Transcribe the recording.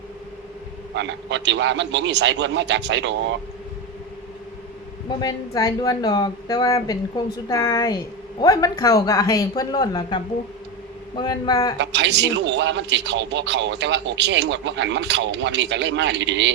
ว่าน่ะ ก็สิว่ามันบ่มีสายด่วนมาจากไสดอก บ่แม่นสายด่วนดอก แต่ว่าเป็นโค้งสุดท้าย โอ้ย มันเข้าก็ให้เพิ่นโลดล่ะค่ะปู่ บ่แม่นว่า ก็ไผสิรู้ว่ามันสิเข้าบ่เข้า แต่ว่าโอเค งวดว่าหั่นมันเข้า งวดนี้ก็เลยมานี่เด้